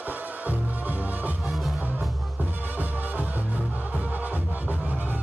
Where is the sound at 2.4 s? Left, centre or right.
Right.